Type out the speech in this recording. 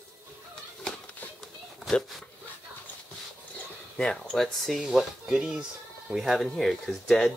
Yep. Now, let's see what goodies we have in here, because Dead